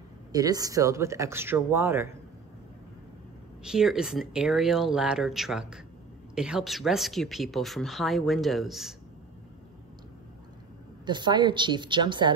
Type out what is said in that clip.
It is filled with extra water. Here is an aerial ladder truck. It helps rescue people from high windows. The fire chief jumps out